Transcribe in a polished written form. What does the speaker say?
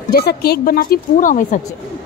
जैसा केक बनाती पूरा वैसा।